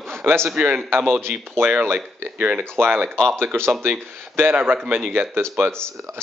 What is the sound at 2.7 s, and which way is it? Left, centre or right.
Speech, right.